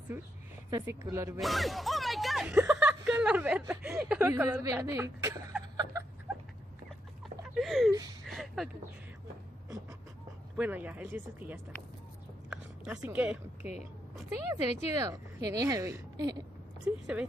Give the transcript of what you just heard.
Azul se hace color verde. ¡Oh my God! Color verde. Es color verde. Okay. Bueno, ya, el chiste es que ya está. Así que sí, se ve chido. Genial, güey. Sí, se ve.